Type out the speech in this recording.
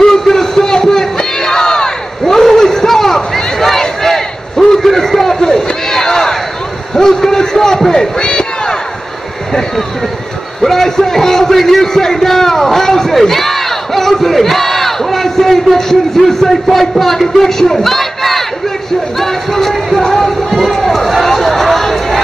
Who's gonna stop it? We are! What will we stop? Displacement! Who's gonna stop it? We are! Who's gonna stop it? We are! When I say housing, you say now! Housing! Now! Housing! Now! When I say evictions, you say fight back evictions! Fight back! Evictions! Back the link to house the poor!